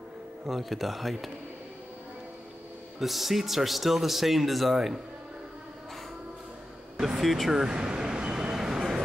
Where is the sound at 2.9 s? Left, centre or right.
Centre.